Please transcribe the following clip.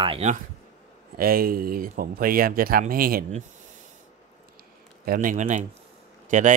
เนาะ เออผมพยายามจะทำให้เห็น แป๊บหนึ่งแป๊บหนึ่ง จะได้